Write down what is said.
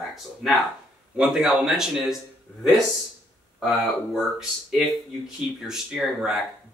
Axle. Now, one thing I will mention is this works if you keep your steering rack